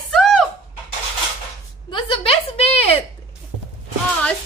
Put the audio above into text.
Soup! That's the best bit! Oh, it's